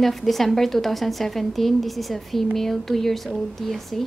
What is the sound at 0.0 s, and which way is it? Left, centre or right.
A woman's voice, centre.